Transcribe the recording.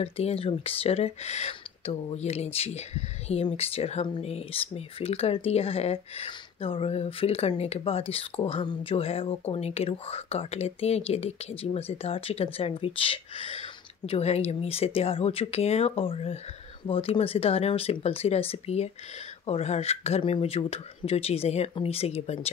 करते हैं जो मिक्सचर है। तो ये लें जी, ये मिक्सचर हमने इसमें फ़िल कर दिया है और फिल करने के बाद इसको हम जो है वो कोने के रुख काट लेते हैं। ये देखें जी, मज़ेदार चिकन सैंडविच जो है यम्मी से तैयार हो चुके हैं और बहुत ही मज़ेदार हैं और सिंपल सी रेसिपी है और हर घर में मौजूद जो चीज़ें हैं उन्हीं से ये बन जाए।